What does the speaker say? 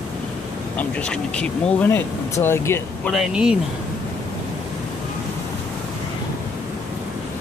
I'm just gonna keep moving it until I get what I need.